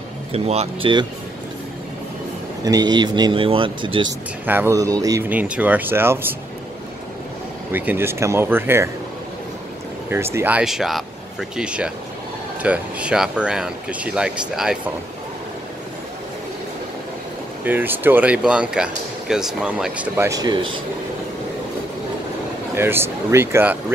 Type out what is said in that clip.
Can walk to. Any evening we want to just have a little evening to ourselves, we can just come over here. Here's the iShop for Keisha to shop around because she likes the iPhone. Here's Torre Blanca because Mom likes to buy shoes. There's Rica.